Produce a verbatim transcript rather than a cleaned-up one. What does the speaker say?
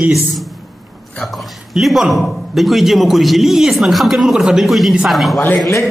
Yées. D'accord. Li bon dañ koy jéem a corriger, li yées nag xam kenn mënu ko defar, dañ koy dindi sànni. Waaw, léegi léegi.